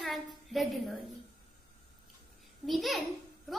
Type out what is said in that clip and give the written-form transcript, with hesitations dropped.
Hands regularly. We then